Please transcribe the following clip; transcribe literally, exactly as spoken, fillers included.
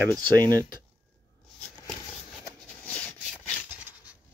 Haven't seen it.